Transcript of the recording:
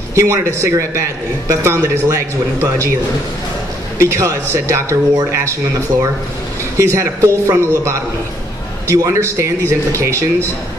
He wanted a cigarette badly, but found that his legs wouldn't budge either. Because, said Dr. Ward, ashing on the floor, he's had a full frontal lobotomy. Do you understand these implications?